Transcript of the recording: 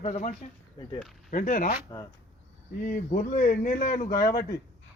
పెద్ద మనిషి? పెంటేనా? ఈ గొర్రెలు ఎన్నేళ్ళ నువ్వు గాయబట్టి?